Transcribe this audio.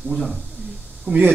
5잖아. 그럼 얘.